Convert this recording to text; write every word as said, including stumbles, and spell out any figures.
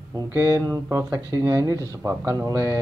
Mungkin proteksinya ini disebabkan oleh